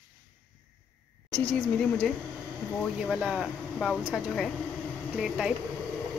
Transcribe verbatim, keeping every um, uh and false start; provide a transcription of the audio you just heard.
अच्छी चीज़ मिली मुझे वो ये वाला बाउल सा जो है प्लेट टाइप।